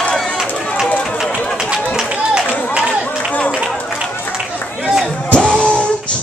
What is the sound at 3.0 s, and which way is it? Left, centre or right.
Run, left.